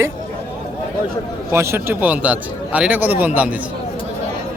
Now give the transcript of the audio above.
65 পর্যন্ত আছে। আর এটা কত পর্যন্ত দাম দিচ্ছে?